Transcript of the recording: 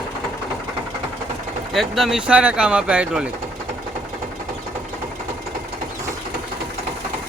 એકદમ ઈશારે કામ આપે હાઇડ્રોલિક.